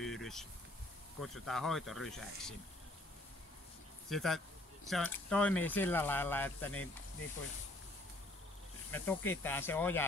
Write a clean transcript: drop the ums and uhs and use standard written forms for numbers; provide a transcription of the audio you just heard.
Pyydys kutsutaan hoitorysäksi. Se toimii sillä lailla, että niin kuin me tukitaan se oja.